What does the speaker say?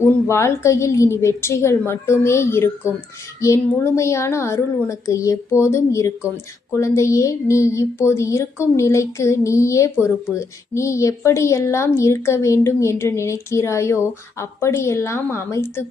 உன் வாழ்க்கையில் இனி வெற்றிகள் மட்டுமே இருக்கும். என் முழுமையான அருள் உனக்கு எப்போதும் இருக்கும். குழந்தையே, நீ இப்போது இருக்கும் நிலைக்கு நீயே பொறுப்பு. நீ எப்படியெல்லாம் இருக்க வேண்டும் என்று நினைக்கிறாயோ அப்படியெல்லாம் அமைத்து.